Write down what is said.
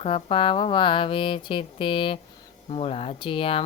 पाववावे चित्ते. मुळाची या.